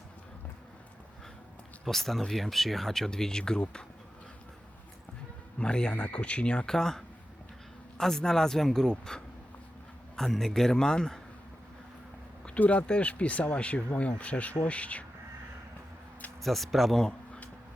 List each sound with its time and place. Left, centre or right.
1.8 s speech: centre
5.5 s speech: centre
12.5 s speech: left
16.4 s speech: centre
17.1 s a sound: centre